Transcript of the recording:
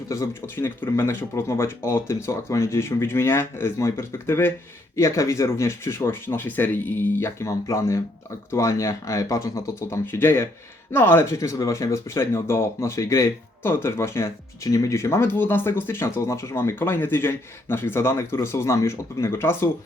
Też zrobić odcinek, w którym będę chciał porozmawiać o tym, co aktualnie dzieje się w Wiedźminie z mojej perspektywy i jak ja widzę również przyszłość naszej serii i jakie mam plany aktualnie, patrząc na to, co tam się dzieje. No ale przejdźmy sobie właśnie bezpośrednio do naszej gry. To też właśnie czynimy dzisiaj. Mamy 12 stycznia, co oznacza, że mamy kolejny tydzień naszych zadanek, które są z nami już od pewnego czasu.